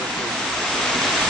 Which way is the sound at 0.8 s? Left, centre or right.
Centre.